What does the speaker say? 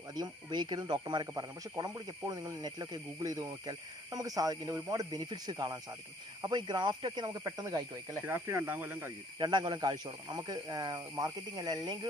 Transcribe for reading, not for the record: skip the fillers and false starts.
അധികം ഉപയോഗിക്കരുതെന്ന് ഡോക്ടർമാരൊക്കെ പറയുന്നത്. പക്ഷേ കുടംപുളിക്ക് എപ്പോഴും നിങ്ങൾ നെറ്റിലൊക്കെ ഗൂഗിൾ ചെയ്ത് നോക്കിയാൽ നമുക്ക് സാധിക്കും, ഒരുപാട് ബെനിഫിറ്റ്സ് കാണാൻ സാധിക്കും. അപ്പോൾ ഈ ഗ്രാഫ്റ്റൊക്കെ നമുക്ക് പെട്ടെന്ന് കായ്ക്കുമായിരിക്കും അല്ലേ? ഗ്രാഫ്റ്റ് രണ്ടാം കൊല്ലം കഴിയും. രണ്ടാം കൊല്ലം കാഴ്ച കൊടുക്കും. നമുക്ക് മാർക്കറ്റിംഗ് അല്ല, അല്ലെങ്കിൽ.